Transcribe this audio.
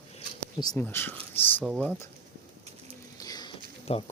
Ось наш салат. Так.